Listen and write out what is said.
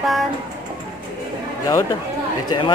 Ya udah, DCM.